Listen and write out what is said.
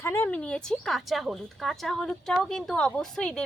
এখানে আমি নিয়েছি কাঁচা হলুদ। কাঁচা হলুদটাও কিন্তু অবশ্যই দেবে।